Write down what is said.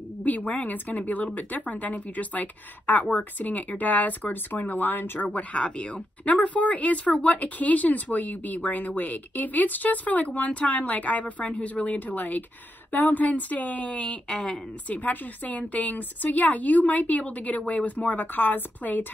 be wearing is going to be a little bit different than if you just like at work sitting at your desk or just going to lunch or what have you. Number four is, for what occasions will you be wearing the wig? If it's just for like one time, like I have a friend who's really into like Valentine's Day and St. Patrick's Day and things. So yeah, you might be able to get away with more of a cosplay